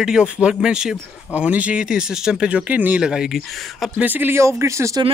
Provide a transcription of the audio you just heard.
Of workmanship होनी चाहिए थी इस सिस्टम पे, जो कि नहीं लगाएगी। अब बेसिकली ये of grid system है।